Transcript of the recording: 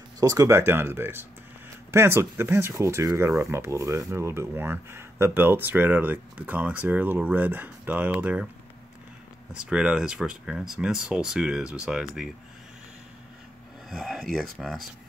So let's go back down to the base. The pants are cool too. I got to rough them up a little bit. They're a little bit worn. That belt straight out of the comics there, a little red dial there. That's straight out of his first appearance. I mean, this whole suit is, besides the EX mask.